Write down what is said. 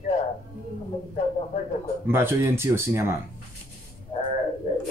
Mpakyɛ yɛntie o, senior man.